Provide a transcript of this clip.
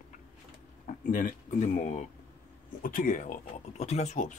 네, 근데 뭐 어떻게 할 수가 없어.